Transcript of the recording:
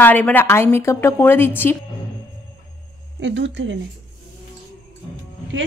আর এবারে আই মেকআপটা করে দিচ্ছি। দূর থেকে নে। ঠিক।